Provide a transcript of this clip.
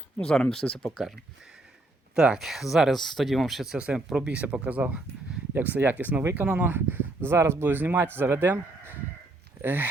Ну, зараз ми все це покажемо. Так, зараз тоді вам ще це все пробігся, показав, як все якісно виконано. Зараз буду знімати, заведемо.